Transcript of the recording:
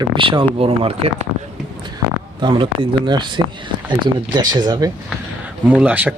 বিশাল বড় মার্কেট। তো আমরা তিনজনে আসছি, একজনের দেশে যাবে। মূল আশা।